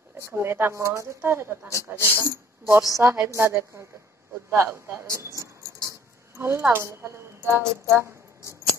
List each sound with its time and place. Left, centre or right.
0.3 s speech: right